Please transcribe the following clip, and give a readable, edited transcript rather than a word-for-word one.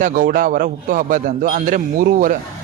ಗೌಡ ಅವರ ಹುಟ್ಟುಹಬ್ಬದಂದು, ಅಂದರೆ 3.